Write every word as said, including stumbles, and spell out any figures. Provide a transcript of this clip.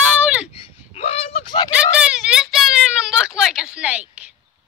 Well, it looks like This doesn't, this doesn't even look like a snake.